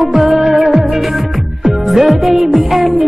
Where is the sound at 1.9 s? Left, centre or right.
Centre.